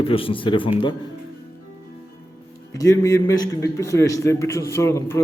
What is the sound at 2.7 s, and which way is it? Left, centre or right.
A man's voice, centre.